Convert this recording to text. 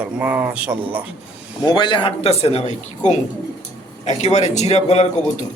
মাশাআল্লাহ। মোবাইলে হাঁটতেছে না ভাই, কি কমু, একেবারে জিরাফ গলার কবুতর।